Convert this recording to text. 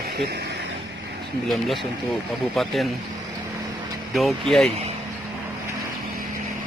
COVID-19 untuk Kabupaten Dogiyai.